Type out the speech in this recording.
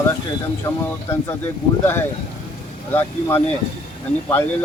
महाराष्ट्र स्टेडियमसमोर त्यांचा जे गुंड आहे राखी माने यांनी पाळलेलं.